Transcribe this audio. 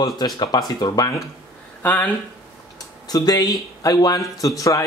Voltage capacitor bank, and today I want to try